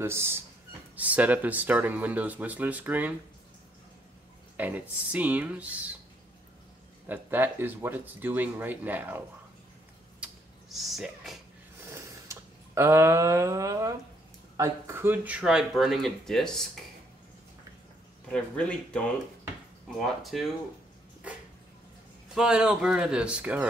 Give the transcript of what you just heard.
This setup is starting Windows Whistler screen, and it seems that that is what it's doing right now. Sick. I could try burning a disc, but I really don't want to. Fine, I'll burn a disc.